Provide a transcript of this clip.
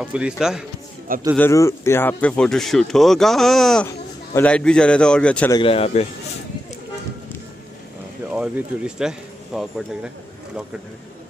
Police था। अब तो ज़रूर यहाँ पे फ़ोटो शूट होगा और लाइट भी जल रहा है तो और भी अच्छा लग रहा है यहाँ पे। और भी टूरिस्ट है तो ऑकवर्ड लग रहा है ब्लॉक करने में।